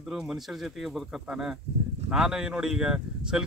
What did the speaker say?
ಮನುಷ್ಯರ ಜೊತೆಗೆ ಬದುಕತ್ತಾನೆ. ನಾನು ನೋಡಿ ಈಗ.